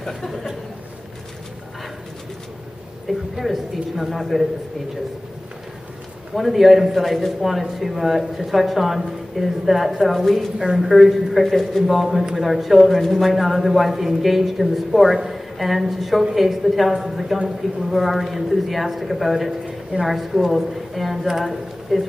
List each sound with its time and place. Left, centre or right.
3.1 s a man's voice: centre
6.3 s a man's voice: centre